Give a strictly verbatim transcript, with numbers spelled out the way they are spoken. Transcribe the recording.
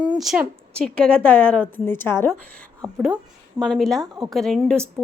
కొంచెం చిక్కగా తయారవుతుంది చారు. అప్పుడు మనం ఇలా ఒక రెండు స్పూ.